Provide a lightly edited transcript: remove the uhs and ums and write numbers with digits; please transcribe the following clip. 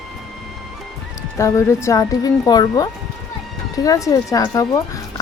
তারপর একটু চা টিফিন করব, ঠিক আছে, চা খাবো।